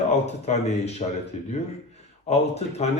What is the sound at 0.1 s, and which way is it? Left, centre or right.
Speech, left.